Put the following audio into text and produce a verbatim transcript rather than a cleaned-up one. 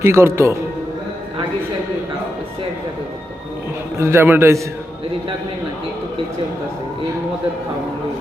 কি করতো? আগে চাকরি কাজ, চাকরি চাকরি করতো। রিটায়ারমেন্ট হয়েছে? রিটায়ারমেন্ট নাকি একটু কেচে উঠতেছে এই মদের খাওয়ানো।